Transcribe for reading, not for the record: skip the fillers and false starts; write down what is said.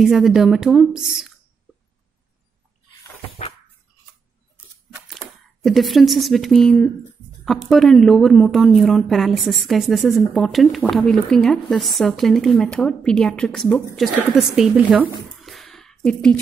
These are the dermatomes. The differences between upper and lower motor neuron paralysis. Guys, this is important. What are we looking at? This clinical method, pediatrics book. Just look at this table here. It teaches